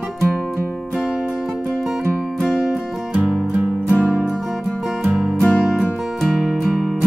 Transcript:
(no speech)